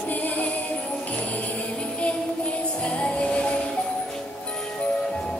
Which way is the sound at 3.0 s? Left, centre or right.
Left.